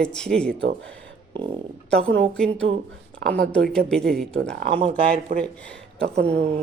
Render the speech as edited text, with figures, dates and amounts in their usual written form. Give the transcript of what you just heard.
ছিঁড়ে যেত, তখন ও কিন্তু আমার দড়িটা বেঁধে দিত না, আমার গায়ের উপরে তখন।